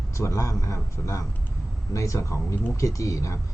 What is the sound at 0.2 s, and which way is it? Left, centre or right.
Speech, left.